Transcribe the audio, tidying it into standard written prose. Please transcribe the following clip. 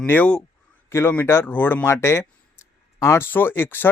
90 kilometre road માટે 861.